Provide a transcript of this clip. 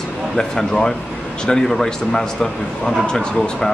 Left-hand drive. She'd only ever raced a Mazda with 120 horsepower.